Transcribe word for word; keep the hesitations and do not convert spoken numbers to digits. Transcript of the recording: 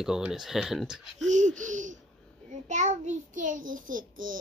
Go in his hand. That would be silly.